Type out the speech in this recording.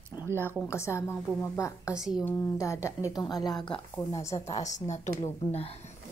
Wala akong kasamang bumaba kasi yung dada nitong alaga ko nasa taas na, tulog na.